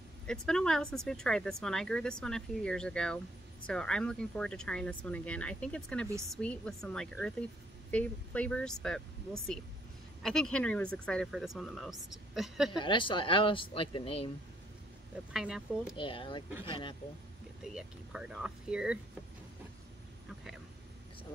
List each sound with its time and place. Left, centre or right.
0.3 s speech: centre
12.7 s speech: centre
15.3 s speech: centre
16.0 s speech: left
17.7 s speech: centre